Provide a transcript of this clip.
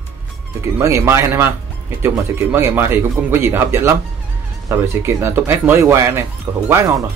Sự kiện mới ngày mai anh em ha. Nói chung là sự kiện mới ngày mai thì cũng không có gì là hấp dẫn lắm. Tại vì sự kiện top S mới qua anh em, cầu thủ quá ngon rồi.